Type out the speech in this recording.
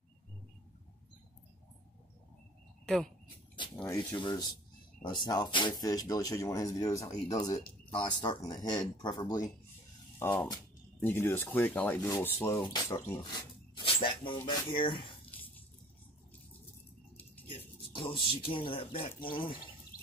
Go. Alright, YouTubers, this is how I fillet fish. Billy showed you one of his videos how he does it. I start from the head, preferably. You can do this quick. I like to do it a little slow. Start from the backbone back here. Get as close as you can to that backbone.